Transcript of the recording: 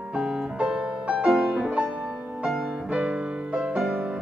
(no speech)